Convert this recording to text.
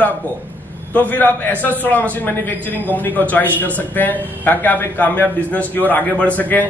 आपको, तो फिर आप SS soda machine manufacturing company को चॉइस कर सकते हैं ताकि आप एक कामयाब बिजनेस की ओर आगे बढ़ सकें।